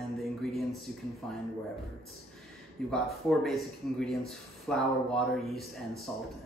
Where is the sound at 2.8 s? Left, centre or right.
Centre.